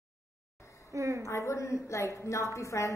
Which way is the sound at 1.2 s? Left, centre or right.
Left.